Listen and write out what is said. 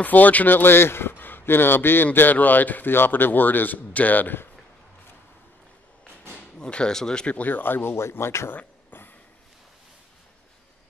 Unfortunately, you know, being dead right, the operative word is dead. Okay, so there's people here. I will wait my turn.